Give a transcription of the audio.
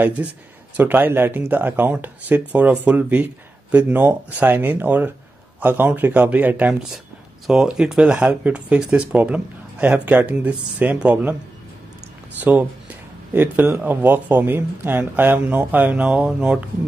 Like this. So try letting the account sit for a full week with no sign in or account recovery attempts. So it will help you to fix this problem. I have getting this same problem, so it will work for me, and I am now not.